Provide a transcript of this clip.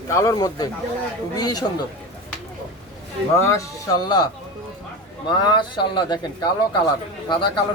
কালোর মধ্যে খুবই সুন্দর, মাশাআল্লাহ মাশাআল্লাহ। দেখেন কালো কালার, সাদা কালোর।